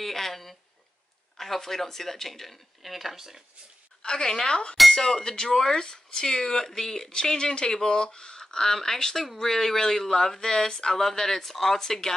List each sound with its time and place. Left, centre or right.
0.0 s a sound: centre
1.4 s speech: centre
2.8 s speech: centre
4.0 s a woman's voice: left